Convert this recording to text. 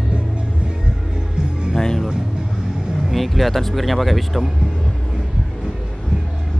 Nah ini lur, ini kelihatan speakernya pakai Wisdom.